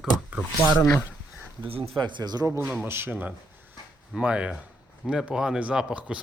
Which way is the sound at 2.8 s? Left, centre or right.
Right.